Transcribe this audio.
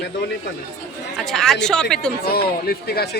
दोन्ही पण आहे. अच्छा, आज शॉप आहे तुमचं? हो, लिपस्टिक असे.